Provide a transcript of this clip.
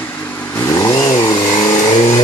(no speech)